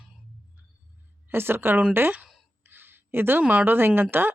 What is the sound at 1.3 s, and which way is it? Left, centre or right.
Speech, right.